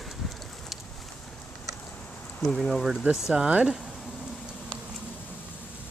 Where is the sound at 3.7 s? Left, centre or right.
Centre.